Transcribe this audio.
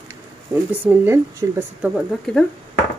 نقول بسم الله. نشيل بس الطبق ده كده.